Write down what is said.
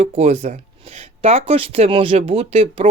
Глюкоза. Також це може бути.